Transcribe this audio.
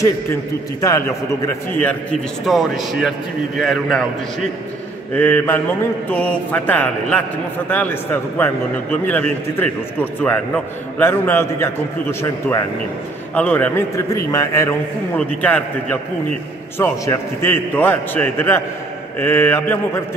Ricerche in tutta Italia, fotografie, archivi storici, archivi aeronautici, ma il momento fatale, l'attimo fatale è stato quando nel 2023, lo scorso anno, l'aeronautica ha compiuto 100 anni. Allora, mentre prima era un cumulo di carte di alcuni soci, architetto, eccetera, abbiamo partecipato.